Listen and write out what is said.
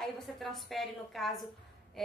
Aí você transfere, no caso,